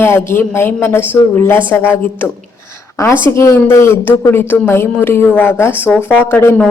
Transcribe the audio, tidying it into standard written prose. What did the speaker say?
ಮೈಮನಸ್ಸು ಉಲ್ಲಾಸವಾಗಿತ್ತು. ಹಾಸಿಗೆಯಿಂದ ಎದ್ದು ಕುಳಿತು ಮೈಮುರಿಯುವಾಗ ಸೋಫಾ ಕಡೆ.